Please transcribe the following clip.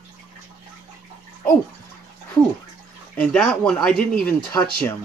Oh! Whew. And that one, I didn't even touch him.